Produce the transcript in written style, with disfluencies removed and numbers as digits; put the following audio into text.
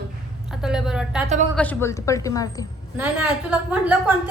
आता लय बरं वाटतं. आता बघा कशी बोलते, पलटी मारते. नाही नाही, तुला म्हटलं कोणत्या.